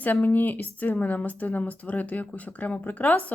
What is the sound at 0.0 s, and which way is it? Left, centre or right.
A woman's voice, left.